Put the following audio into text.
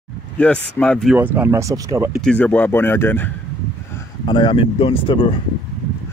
Yes, my viewers and my subscriber, it is your boy Bunny again, and I am in Dunstable.